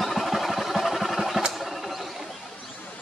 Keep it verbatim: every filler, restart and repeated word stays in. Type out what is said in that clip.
(no speech)